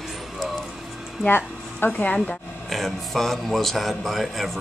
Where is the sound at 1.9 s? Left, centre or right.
Left.